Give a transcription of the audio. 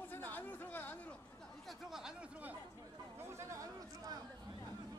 차량 안으로 들어가요. 안으로. 일단 들어가요. 안으로 들어가요. 경호차량 안으로 들어가요.